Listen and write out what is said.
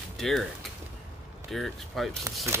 Derek's Pipes and Cigars.